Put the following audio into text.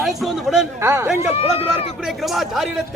அழைத்து வந்து உடன் எங்கள் குலகுருவா இருக்கக்கூடிய கிருபாச்சாரியிடத்தில்.